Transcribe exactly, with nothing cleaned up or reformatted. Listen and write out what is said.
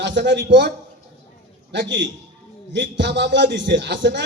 আছে না রিপোর্ট? নাকি মিথ্যা মামলা দিছে, আছে না?